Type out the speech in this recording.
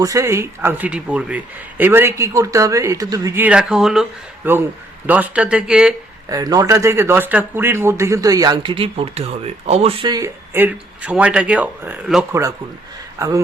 বসে এই আংটিটি পরবে। এবারে কি করতে হবে, এটা তো ভিজিয়ে রাখা হলো এবং 10টা থেকে 9টা থেকে 10টা 20-র মধ্যে কিন্তু এই আংটিটি পরতে হবে। অবশ্যই এর সময়টাকে লক্ষ্য রাখুন এবং।